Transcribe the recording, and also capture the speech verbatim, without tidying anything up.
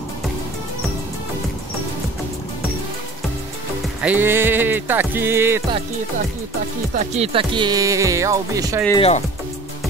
Aí, tá aqui, tá aqui, tá aqui, tá aqui, tá aqui, tá aqui. Ó o bicho aí, ó.